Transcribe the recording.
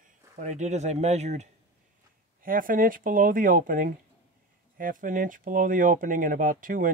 What I did is I measured half an inch below the opening, half an inch below the opening, and about 2